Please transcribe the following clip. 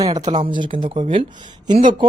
இடத்துல அமைஞ்சிருக்கு இந்த கோவில். இந்த